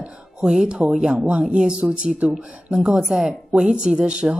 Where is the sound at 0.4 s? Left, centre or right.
Centre.